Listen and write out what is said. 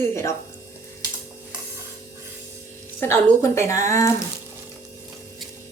ให้ดอก เพิ่นเอาลูกเพิ่นไปนำ